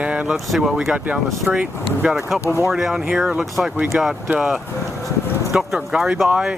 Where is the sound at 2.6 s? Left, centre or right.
Centre.